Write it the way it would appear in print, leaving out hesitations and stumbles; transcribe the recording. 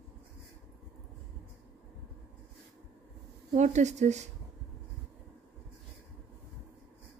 What is this?